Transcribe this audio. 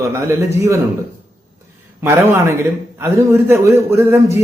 പറഞ്ഞാൽ അതിലെല്ലാം ജീവനുണ്ട്. മരമാണെങ്കിലും അതിനും ഒരുതരം.